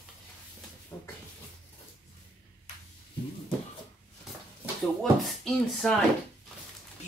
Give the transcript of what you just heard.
Okay. So what's inside?